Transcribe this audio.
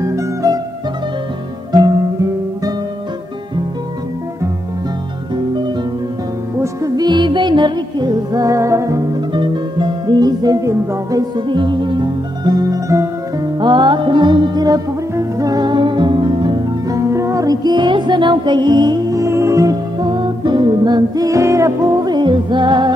Os que vivem na riqueza dizem vendo alguém subir, há que manter a pobreza para a riqueza não cair. Há que manter a pobreza.